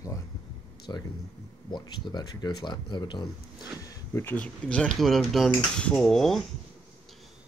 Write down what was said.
So I can watch the battery go flat over time, which is exactly what I've done for.